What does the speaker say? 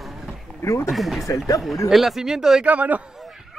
En un momento como que saltás, boludo. El nacimiento de cama, ¿no?